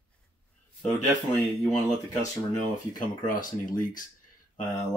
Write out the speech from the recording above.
So definitely you want to let the customer know if you come across any leaks. A